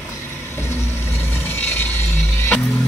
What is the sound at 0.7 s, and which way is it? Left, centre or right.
Vehicle, left.